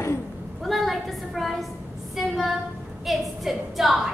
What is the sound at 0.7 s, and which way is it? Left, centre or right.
A woman's voice, centre.